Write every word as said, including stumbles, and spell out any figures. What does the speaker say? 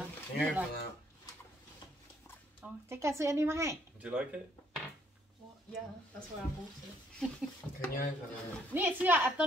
Can you open that? อ๋อเจ๊แกซื้ออันนี้มาให้ Do you like it? What? Yeah, that's where I bought it. Can you open that? นี่เสื้อตัว